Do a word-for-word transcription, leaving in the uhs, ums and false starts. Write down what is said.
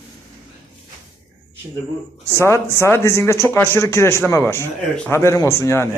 Şimdi bu Sağ, sağ dizinde çok aşırı kireçleme var. Ha, evet. Haberin olsun yani.